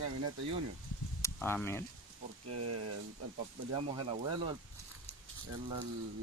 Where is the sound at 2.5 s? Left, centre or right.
Right.